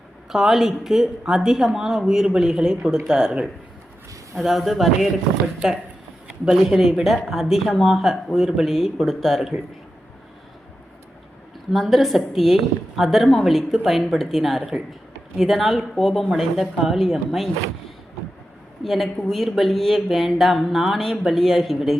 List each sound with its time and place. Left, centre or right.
0.3 s speech: centre
4.4 s speech: centre
5.5 s speech: centre
11.7 s speech: centre